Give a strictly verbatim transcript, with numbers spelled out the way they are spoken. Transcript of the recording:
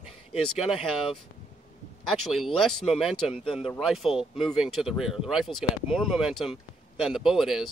Is gonna have actually less momentum than the rifle moving to the rear. The rifle's gonna have more momentum than the bullet is.